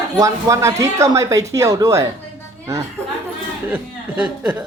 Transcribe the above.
วันอาทิตย์ก็ไม่ไปเที่ยวด้วย ฮะ